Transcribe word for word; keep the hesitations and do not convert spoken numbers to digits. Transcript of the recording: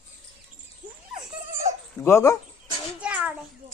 Go go.